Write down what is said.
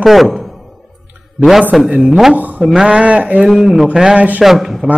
Cord، بيصل المخ مع النخاع الشوكي. طبعا.